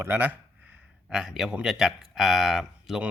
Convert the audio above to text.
ดแล้วนะ เดี๋ยวผมจะจัด ลง